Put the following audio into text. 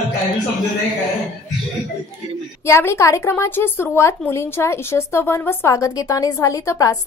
काय बी समजत नाही काय. यावेळी कार्यक्रमाची सुरुवात मुलींच्या ईशस्तवन व स्वागत गीताने झाली, तर.